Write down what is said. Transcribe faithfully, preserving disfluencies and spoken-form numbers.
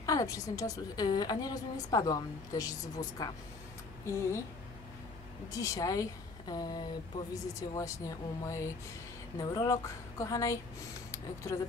Ale przez ten czas y, ani razu nie spadłam też z wózka. I dzisiaj y, po wizycie właśnie u mojej neurolog kochanej, y, która